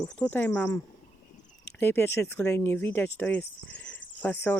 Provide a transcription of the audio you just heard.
Tutaj mam tej pierwszej, z której nie widać, to jest fasola.